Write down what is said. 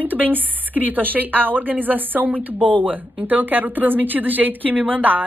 Muito bem escrito, achei a organização muito boa. Então eu quero transmitir do jeito que me mandaram.